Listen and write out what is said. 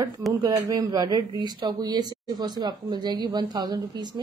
Maroon colour में embroidered restock हुई है, सिर्फ और सिर्फ आपको मिल जाएगी 1000 रुपीज में।